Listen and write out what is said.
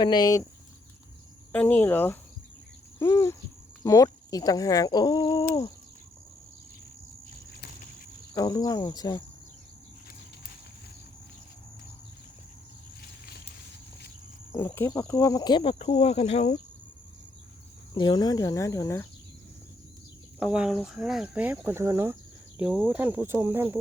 ใน อันนี้เหรอ มดอีกต่างหาก โอ้ เอาร่วงเชียว มาเก็บบักถั่ว มาเก็บบักถั่วกั๋นเฮา เดี๋ยวนะ เดี๋ยวนะ เดี๋ยวนะ เอาวางลงข้างล่างแป๊บก่อนเถอะเนาะ เดี๋ยวท่านผู้ชม ท่านผู้